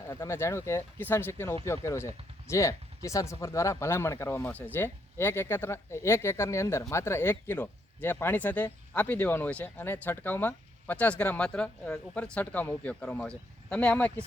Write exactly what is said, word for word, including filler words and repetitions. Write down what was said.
તમે જાણ્યું કે કિસાન શક્તિનો ઉપયોગ કર્યો છે, જે કિસાન સફર દ્વારા ભલામણ કરવામાં આવશે, જે એક એકર એક એકરની અંદર માત્ર એક કિલો જે પાણી સાથે આપી દેવાનું હોય છે અને છંટકાવમાં પચાસ ગ્રામ માત્ર અ, ઉપર છંટકાવમાં ઉપયોગ કરવામાં આવશે. તમે આમાં કિસાન